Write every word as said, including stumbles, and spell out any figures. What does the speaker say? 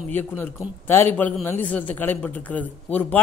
இயக்குனருக்கும் தயாரிப்பாளருக்கும் நன்றி செலுத்த கடமைப்பட்டிருக்கிறது. ஒரு.